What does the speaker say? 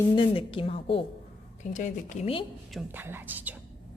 있는 느낌하고 굉장히 느낌이 좀 달라지죠.